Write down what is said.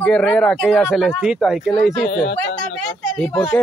Guerrera, aquella celestita, ¿y qué le hiciste? ¿Y por qué?